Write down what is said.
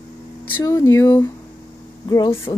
Two new growth on